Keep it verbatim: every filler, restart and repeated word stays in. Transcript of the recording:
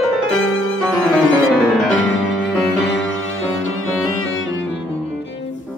(no speech)